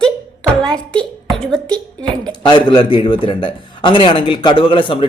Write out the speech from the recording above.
1972. 1972. അങ്ങനെയാണെങ്കിൽ കടുവകളെ